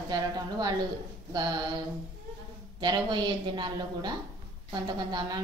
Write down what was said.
జరగటంలో వాళ్ళు జరగబోయే దినాల్లో కూడా కొంత కొంత అమౌంట్.